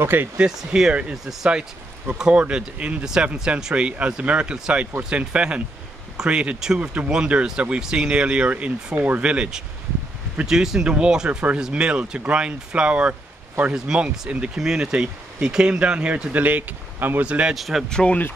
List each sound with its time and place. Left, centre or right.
0.0 s speech: right
0.4 s speech: centre
1.1 s speech: centre
1.5 s speech: centre; by 17.2 s right
17.2 s speech: centre
17.6 s speech: centre
17.8 s speech: centre